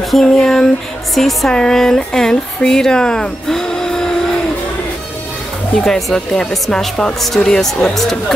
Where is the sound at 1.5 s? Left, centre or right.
Centre.